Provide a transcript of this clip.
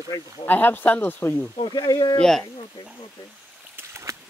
I have sandals for you. Okay, yeah, okay.